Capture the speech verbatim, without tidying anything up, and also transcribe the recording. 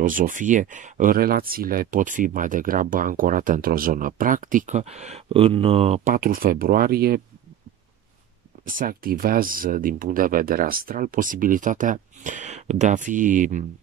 Filozofie, relațiile pot fi mai degrabă ancorate într-o zonă practică. În patru februarie se activează din punct de vedere astral posibilitatea de a fi